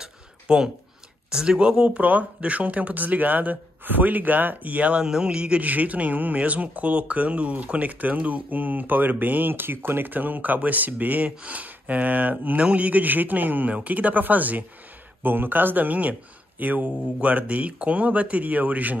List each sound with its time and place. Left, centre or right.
0.0 s a sound: centre
1.3 s speech: centre; by 5.0 s right
5.0 s a man's voice: centre
5.6 s speech: right